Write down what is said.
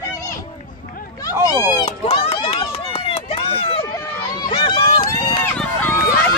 Oh! Go, go, Shannon, go! Careful!